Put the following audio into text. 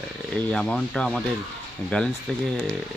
এই অ্যামাউন্টটা আমাদের ব্যালেন্স থেকে।